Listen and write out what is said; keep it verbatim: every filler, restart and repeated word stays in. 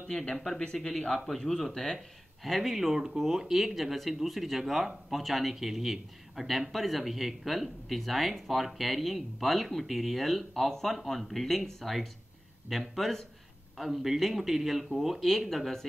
होती हैं। Damper basically आपका यूज़ होता है हैवी लोड को एक जगह से दूसरी जगह पहुंचाने के लिए। A dumper is a vehicle designed for carrying bulk material, often on building sites. Dumpers building material को एक जगह से।